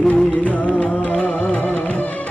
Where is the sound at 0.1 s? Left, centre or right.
Left.